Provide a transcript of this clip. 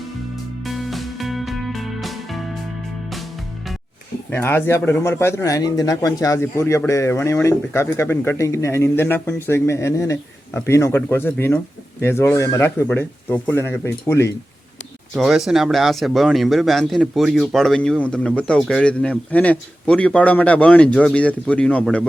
ને આ જે આપણે રૂમાલ પાથર્યું ને એની અંદર નાખવાની છે. આ જે પૂરી આપણે વણી વણીને કાપી કાપીને કટિંગ કરીને એની અંદર નાખવાની છે. મેં એને ને આ ભીનો કટકો છે, ભીનો ભેજવાળો, એમાં રાખવી પડે તો ફૂલે, નાખે પછી ફૂલે. તો હવે છે ને આપણે આ છે બરણી, બરાબર? આનાથી ને પૂરીયું પાડવાની હોય. હું તમને બતાવું કેવી રીતે હે ને પૂરીયું પાડવા માટે આ બરણી જ જોઈએ, બીજાથી પૂરી ન પડે.